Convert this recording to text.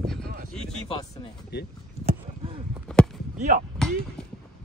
いいキーパーっすね。え？いいよ。